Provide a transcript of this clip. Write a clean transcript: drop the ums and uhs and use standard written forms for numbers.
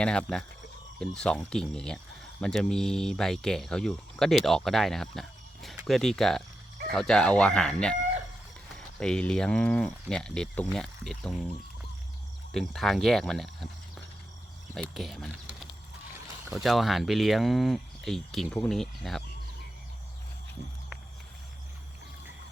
นะครับนะ เป็นสองกิ่งอย่างเงี้ย มันจะมีใบแก่เขาอยู่ ก็เด็ดออกก็ได้นะครับนะ เพื่อที่จะเขาจะเอาอาหารเนี่ย ไปเลี้ยงเนี่ย เด็ดตรงเนี้ย เด็ดตรง ทางแยกมันเนี่ยครับ ใบแก่มัน เขาจะเอาอาหารไปเลี้ยงไอ้กิ่งพวกนี้นะครับ